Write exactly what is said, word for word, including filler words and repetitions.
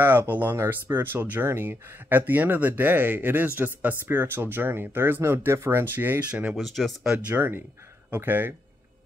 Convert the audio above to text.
Along our spiritual journey, at the end of the day, it is just a spiritual journey. There is no differentiation. It was just a journey, okay?